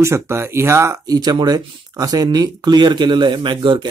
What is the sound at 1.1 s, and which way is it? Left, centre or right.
Speech, right.